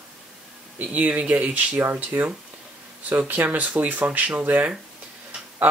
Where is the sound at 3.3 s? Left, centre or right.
Right.